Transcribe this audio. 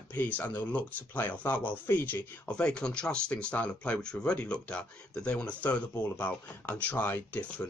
Piece, and they'll look to play off that, while Fiji are very contrasting style of play, which we've already looked at, that they want to throw the ball about and try different.